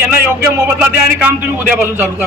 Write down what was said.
यांना योग्य मोबदला द्या आणि काम तुम्ही उद्यापासून चालू करा.